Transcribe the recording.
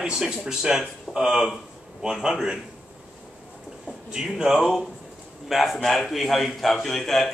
96% of 100. Do you know mathematically how you calculate that?